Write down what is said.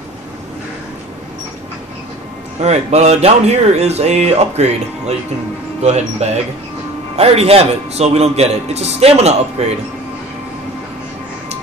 Alright, but down here is a upgrade that you can go ahead and bag. I already have it, so we don't get it. It's a stamina upgrade.